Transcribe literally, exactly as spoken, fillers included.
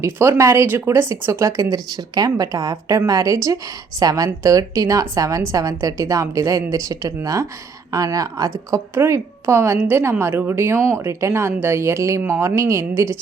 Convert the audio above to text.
Before marriage கூட six O clock எந்திரிச்சிருக்கேன். But after marriage seven thirty தான், seven seven thirty தான், அப்படி தான் எந்திரிச்சிட்டு இருந்தேன். ஆனால் அதுக்கப்புறம் இப்போ வந்து நான் மறுபடியும் ரிட்டன் அந்த இயர்லி மார்னிங் எந்திரிச்சு.